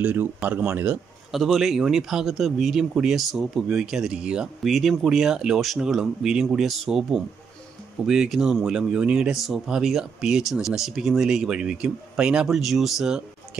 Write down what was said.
നല്ലൊരു മാർഗമാണിത്. അതുപോലെ യോനിഭാഗത്ത് വീര്യം കൂടിയ സോപ്പ് ഉപയോഗിക്കാതിരിക്കുക. വീര്യം കൂടിയ ലോഷനുകളും വീര്യം കൂടിയ സോപ്പും ഉപയോഗിക്കുന്നത് മൂലം യോനിയുടെ സ്വാഭാവിക pH നശിപ്പിക്കുന്നതിലേക്ക് വഴിവെക്കും. Pineapple juice,